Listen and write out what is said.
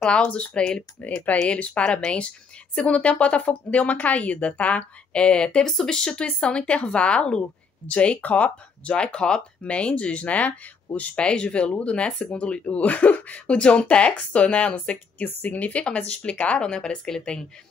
Aplausos para eles, parabéns. Segundo tempo, o Botafogo deu uma caída, tá? Teve substituição no intervalo. Jacob Mendes, né? Os pés de veludo, né? Segundo o John Textor, né? Não sei o que isso significa, mas explicaram, né? Parece que ele tem